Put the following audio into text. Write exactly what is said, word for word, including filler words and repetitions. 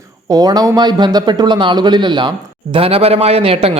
ഓണവുമായി ബന്ധപ്പെട്ടുള്ള നാളുകളിലെല്ലാം ധനപരമായ നേട്ടങ്ങൾ.